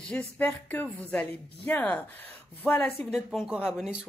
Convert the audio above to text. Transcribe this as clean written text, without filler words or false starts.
J'espère que vous allez bien. Voilà, si vous n'êtes pas encore abonné sur